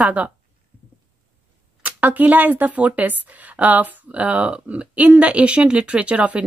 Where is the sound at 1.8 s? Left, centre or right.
Right.